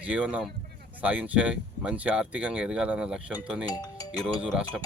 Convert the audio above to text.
జీవనం సాగించే మంచి ఆర్థికంగా ఎదగాలన్న లక్ష్యంతో ఈరోజు రాష్ట్ర.